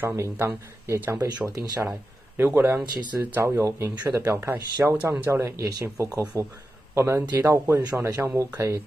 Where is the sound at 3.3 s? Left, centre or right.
Right.